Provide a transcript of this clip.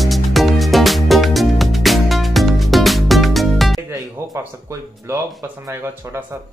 I hope आप सबको blog पसंद आएगा छोटा सा।